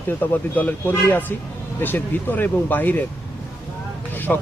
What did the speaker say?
জাতীয়তাবাদী দলের কর্মী আছি, দেশের ভিতরে এবং বাহিরের।